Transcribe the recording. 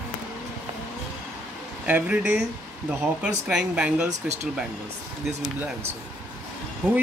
Every day the hawkers crying bangles, crystal bangles. This will be the answer. Who